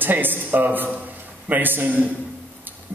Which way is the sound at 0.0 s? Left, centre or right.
Right.